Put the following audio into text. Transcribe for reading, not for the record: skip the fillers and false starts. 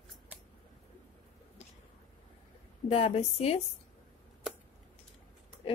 Debesys.